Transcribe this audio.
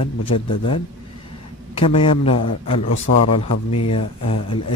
مجددا، كما يمنع العصارة الهضمية.